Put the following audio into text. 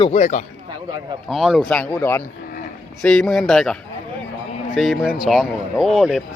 ลูกผู้ใดก่อน สร้างอุดรครับ อ๋อ ลูกสร้างอุดร 40,000 ใดก่อน 42,000 โอ้ เล็บ